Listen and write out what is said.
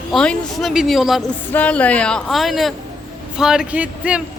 Aynısına biniyorlar ısrarla ya. Aynı, fark ettim.